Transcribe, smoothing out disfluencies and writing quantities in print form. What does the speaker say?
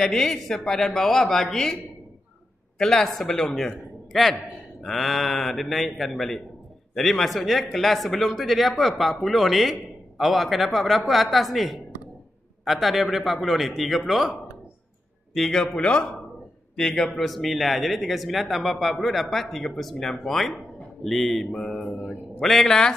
Jadi sepadan bawah bagi kelas sebelumnya. Kan? Ha, dia naikkan balik. Jadi maksudnya kelas sebelum tu jadi apa? 40 ni, awak akan dapat berapa atas ni? Atas daripada 40 ni, 30, 30, 39. Jadi 39 tambah 40 dapat 39.5. Boleh kelas?